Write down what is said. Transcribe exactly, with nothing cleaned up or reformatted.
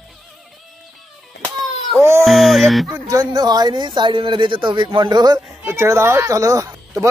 ও একটুর জন্য হয়নি, সাইডে মেরে দিয়েছে তৌফিক মন্ডল। তো ছেড়ে দাও, চলো। তো।